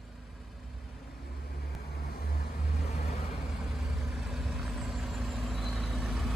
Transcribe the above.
(no speech)